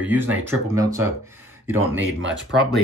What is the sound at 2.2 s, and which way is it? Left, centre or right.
Speech, right.